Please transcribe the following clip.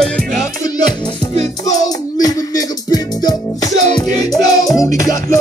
Not for nothing. Spit four, leave a nigga bent up for sure. Get low. Only got love.